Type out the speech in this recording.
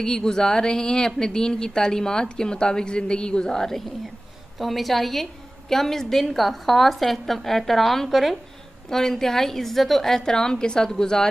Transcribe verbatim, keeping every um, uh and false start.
गुजार रहे हैं, अपने दीन की तालीमात के मुताबिक ज़िंदगी गुजार रहे हैं। तो हमें चाहिए कि हम इस दिन का ख़ास एहतराम करें और इंतहाई इज़्ज़त व एहतराम के साथ गुजारें।